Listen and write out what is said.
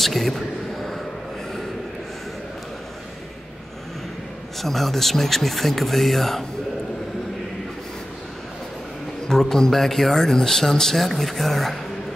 Somehow this makes me think of a Brooklyn backyard in the sunset. We've got our